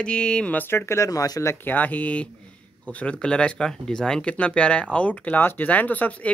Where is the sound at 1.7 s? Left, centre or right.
Left.